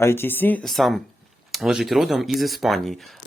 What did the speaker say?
ITC сам лежить родом із Іспанії.